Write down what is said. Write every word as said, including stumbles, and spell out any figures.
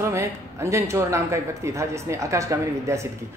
में एक अंजन चोर नाम का एक व्यक्ति था जिसने आकाशगामिनी विद्या सिद्ध की।